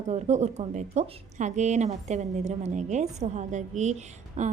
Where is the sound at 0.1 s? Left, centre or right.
Right.